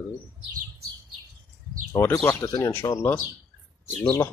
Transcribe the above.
اوريكم واحدة تانية ان شاء الله. اللون الأحمر.